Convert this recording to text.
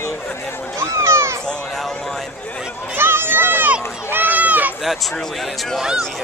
And then when people are falling out of line, they get people in line. But that truly is why we